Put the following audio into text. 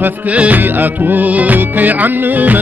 ከይኣትዎ ከይዓኑ።